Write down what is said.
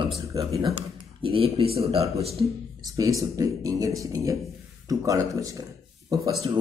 இருக்குது அப்படின்னா இதே பிளேஸில் ஒரு டாட் வச்சுட்டு ஸ்பேஸ் விட்டு இங்கே என்ன செய்றீங்க, 2 காலத்துக்கு வச்சுக்கோங்க. இப்போ ஃபஸ்ட்டு.